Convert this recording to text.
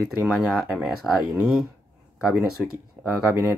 Diterimanya MSA ini, Kabinet